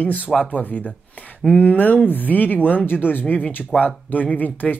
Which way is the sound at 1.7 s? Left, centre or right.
Left.